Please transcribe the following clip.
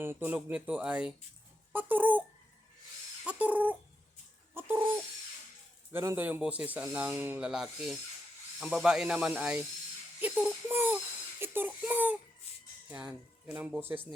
Tunog nito ay paturok, paturok, paturok. Ganun daw yung boses ng lalaki. Ang babae naman ay iturok mo, iturok mo. Yan, yun ang boses.